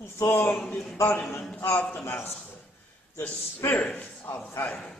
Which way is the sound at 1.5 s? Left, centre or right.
Left.